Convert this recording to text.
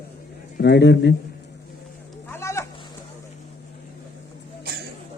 रायडरने.